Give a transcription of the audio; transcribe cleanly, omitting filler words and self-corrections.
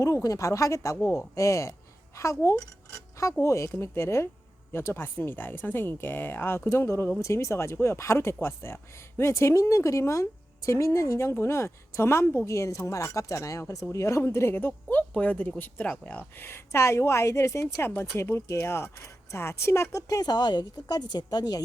모르고 그냥 바로 하겠다고, 예, 하고, 예, 금액대를 여쭤봤습니다. 여기 선생님께. 아, 그 정도로 너무 재밌어가지고요. 바로 데리고 왔어요. 왜 재밌는 그림은, 재밌는 인형분은 저만 보기에는 정말 아깝잖아요. 그래서 우리 여러분들에게도 꼭 보여드리고 싶더라고요. 자, 요 아이들 센치 한번 재볼게요. 자, 치마 끝에서 여기 끝까지 쟀더니.